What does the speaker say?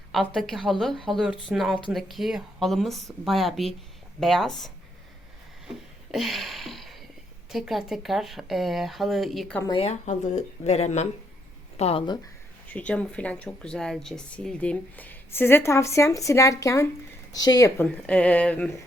Alttaki halı, halı örtüsünün altındaki halımız baya bir beyaz. Tekrar tekrar halı yıkamaya halı veremem. Pahalı. Şu camı falan çok güzelce sildim. Size tavsiyem silerken şey yapın.